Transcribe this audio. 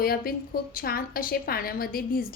Soybean खूप छान असे पाण्यामध्ये भिजले.